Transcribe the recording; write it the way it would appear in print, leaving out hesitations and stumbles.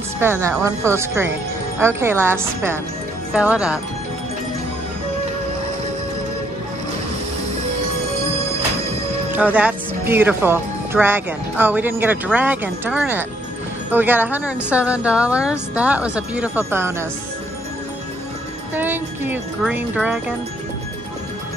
Spin that one full screen. Okay, last spin. Fill it up. Oh, that's beautiful. Dragon. Oh, we didn't get a dragon. Darn it. But we got $107. That was a beautiful bonus. Thank you, green dragon.